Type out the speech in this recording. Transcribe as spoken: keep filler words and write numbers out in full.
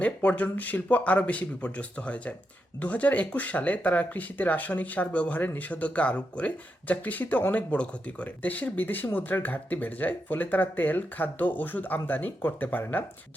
পর্যটন শিল্প আরও বেশি বিপর্যস্ত হয়ে যায়। দু হাজার একুশ সালে তারা কৃষিতে রাসায়নিক সার ব্যবহারের নিষেধাজ্ঞা আরোপ করে, যা কৃষিতে অনেক বড় ক্ষতি করে। দেশের বিদেশি মুদ্রার ঘাটতি বেড়ে যায়, ফলে তারা তেল, খাদ্য, ওষুধ আমদানি করতে পারে না।